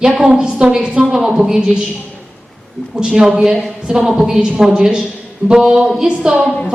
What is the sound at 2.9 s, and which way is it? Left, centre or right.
A woman's voice, centre.